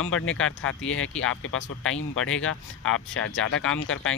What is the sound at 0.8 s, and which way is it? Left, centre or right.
Speech, left.